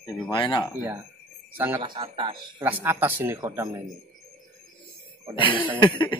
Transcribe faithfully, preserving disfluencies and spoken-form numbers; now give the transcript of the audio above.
Lebih banyak. Iya, sangat kelas atas. Kelas atas ini khodam ini. Khodamnya sangat.